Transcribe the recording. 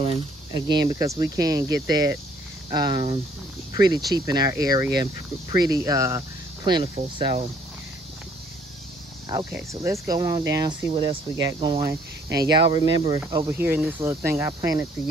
Again, because we can get that pretty cheap in our area and pretty plentiful. So okay, so let's go on down, see what else we got going. And y'all remember over here in this little thing, I planted the